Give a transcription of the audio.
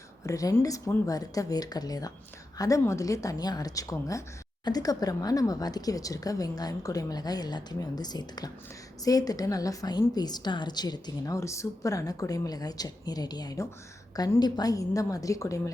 ஒரு 2 ஸ்பூன் வறுத்த வேர்க்கடலை தான். அதை முதலே தனியாக அரைச்சிக்கோங்க. அதுக்கப்புறமா நம்ம வதக்கி வச்சுருக்க வெங்காயம், குடைமிளகாய் எல்லாத்தையுமே வந்து சேர்த்துக்கலாம். சேர்த்துட்டு நல்லா ஃபைன் பேஸ்ட்டாக அரைச்சி எடுத்திங்கன்னா ஒரு சூப்பரான குடைமிளகாய் சட்னி ரெடி ஆகிடும். கண்டிப்பாக இந்த மாதிரி குடைமிளகாய்.